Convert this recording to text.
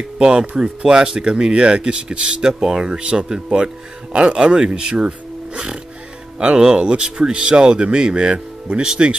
Bombproof plastic. I mean, yeah, I guess you could step on it or something, but I'm not even sure if, I don't know. It looks pretty solid to me, man. When this thing's